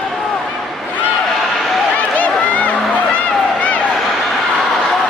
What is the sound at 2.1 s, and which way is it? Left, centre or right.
Run, left.